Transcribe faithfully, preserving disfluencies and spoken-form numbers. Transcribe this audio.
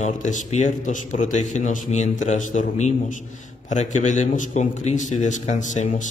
Despiertos, protégenos mientras dormimos, para que velemos con Cristo y descansemos.